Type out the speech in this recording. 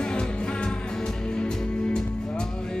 So kind.